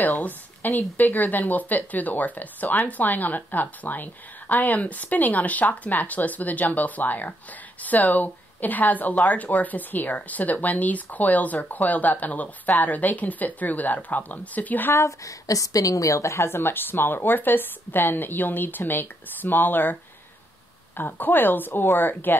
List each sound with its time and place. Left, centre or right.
0.0 s speech: left
15.0 s a woman's voice: left